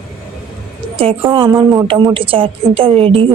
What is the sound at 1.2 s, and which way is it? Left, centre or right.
A woman's voice, centre.